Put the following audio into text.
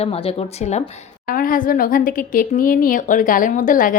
মজা করছিলাম। আমার হাজব্যান্ড ওখান থেকে কেক নিয়ে নিয়ে ওর গালের মধ্যে লাগা।